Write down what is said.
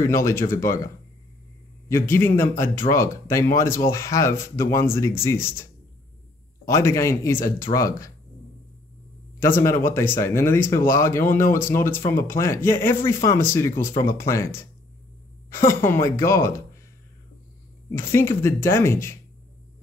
Knowledge of Iboga. You're giving them a drug. They might as well have the ones that exist. Ibogaine is a drug. Doesn't matter what they say. And then these people argue, oh no, it's not, it's from a plant. Yeah, every pharmaceutical's from a plant. Oh my God. Think of the damage.